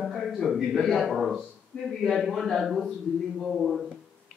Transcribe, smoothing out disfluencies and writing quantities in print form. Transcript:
Carry it the better for us. Maybe you are the one that goes to the labor ward.